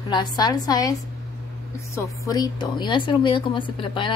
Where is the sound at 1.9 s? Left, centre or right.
Centre.